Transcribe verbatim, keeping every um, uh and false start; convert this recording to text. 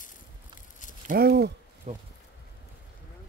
아유, 또.